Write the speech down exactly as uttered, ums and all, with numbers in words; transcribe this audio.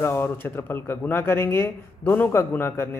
और क्षेत्रफल का गुना करेंगे। दोनों का गुना करने।